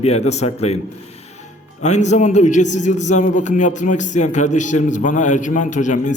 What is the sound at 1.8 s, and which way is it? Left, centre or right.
A man's voice, left.